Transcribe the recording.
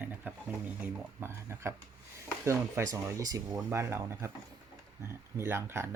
นะครับ ไม่มีรีโมทมานะครับ เครื่องมันไฟ 220 โวลต์บ้านเรานะครับ นะฮะมีรางฐาน